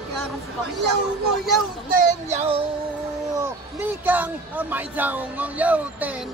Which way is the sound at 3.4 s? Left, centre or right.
Centre.